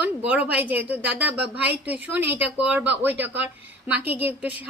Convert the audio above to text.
বড় ভাই যেহেতু, দাদা বা ভাই তুই শোন, এটা কর বা ওইটা কর, মাকে গিয়ে একটু।